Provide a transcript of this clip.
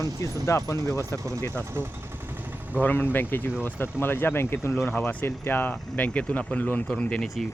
लोनची सुद्धा आपण व्यवस्था करून देत असतो. गव्हर्नमेंट बँकेची व्यवस्था, तुम्हाला ज्या बँकेतून लोन हवं असेल त्या बँकेतून आपण लोन करून देण्याची.